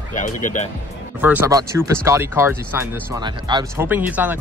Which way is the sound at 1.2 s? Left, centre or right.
Centre.